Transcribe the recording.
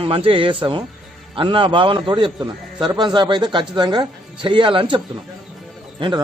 మంచిగా చేస్తాము అన్న భావనతో చెప్తున్నా. సర్పంచ్ సాబ్ అయితే ఖచ్చితంగా చెయ్యాలని చెప్తున్నాం. ఏంటన్నా?